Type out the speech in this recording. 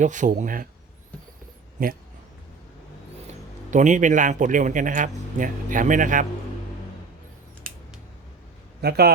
ยกสูงนะฮะ เนี่ย ตัวนี้เป็นรางปลดเร็วเหมือนกันนะครับ เนี่ยแถมให้นะครับ แล้วก็